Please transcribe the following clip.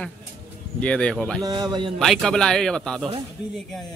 ये देखो भाई, भाई कब लाए ये बता दो। अभी लेके आए।